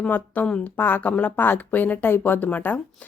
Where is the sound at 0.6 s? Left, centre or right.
Left.